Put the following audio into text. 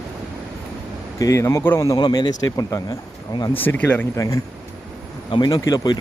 Okay, நம்ம கூட வந்தவங்களாம் மேலே ஸ்டே பண்ணிட்டாங்க. அவங்க அந்த சைடு கீழே இறங்கிட்டாங்க. நம்ம இன்னும் கீழே போயிட்டு.